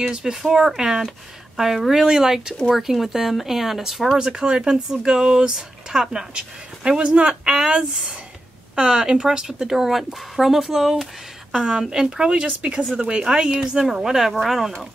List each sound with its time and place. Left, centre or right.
0.2 s speech: centre
4.2 s speech: centre
6.3 s speech: right
9.7 s speech: centre